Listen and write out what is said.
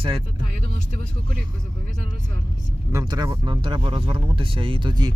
Та, я думала, що ти вузьку колійку забив, я зараз розвернуся. Нам треба розвернутися і тоді.